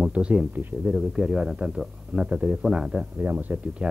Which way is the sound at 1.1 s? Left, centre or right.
Centre.